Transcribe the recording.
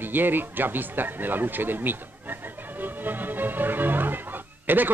Di ieri già vista nella luce del mito. Ed ecco.